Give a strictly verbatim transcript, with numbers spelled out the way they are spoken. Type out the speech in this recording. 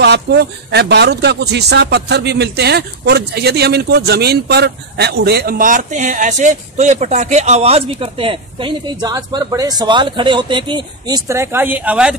आपको बारूद का कुछ हिस्सा, पत्थर भी मिलते हैं और यदि हम इनको जमीन पर उड़े मारते हैं ऐसे तो ये पटाखे आवाज भी करते हैं। कहीं ना कहीं जांच पर बड़े सवाल खड़े होते हैं कि इस तरह का ये अवैध।